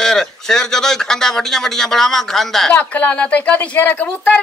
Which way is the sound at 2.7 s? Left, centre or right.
Left.